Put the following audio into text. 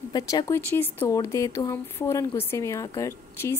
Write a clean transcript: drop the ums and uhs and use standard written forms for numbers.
बच्चा कोई चीज़ तोड़ दे तो हम फ़ौरन गुस्से में आकर चीज़।